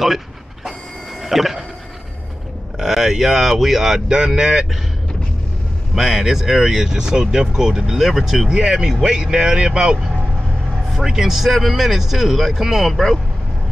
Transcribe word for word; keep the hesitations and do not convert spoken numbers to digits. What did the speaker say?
All right, y'all, we are done that. Man, this area is just so difficult to deliver to. He had me waiting down there about freaking seven minutes too. Like, come on, bro.